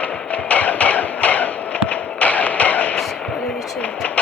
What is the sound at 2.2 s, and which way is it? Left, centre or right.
Music, left.